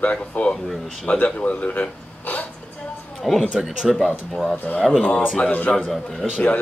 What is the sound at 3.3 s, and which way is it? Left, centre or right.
Speech, centre.